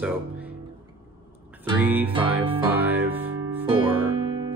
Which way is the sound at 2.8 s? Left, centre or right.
Centre.